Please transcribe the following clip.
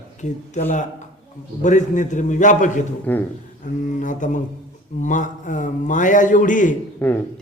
की त्याला बरेच नेत्र म्हणजे व्यापक येतो. आणि आता मग माया जेवढी आहे.